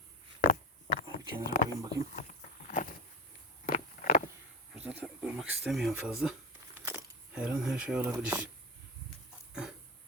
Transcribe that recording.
Bir kenara koyayım bakayım. Burada da durmak istemiyorum fazla. Her an her şey olabilir.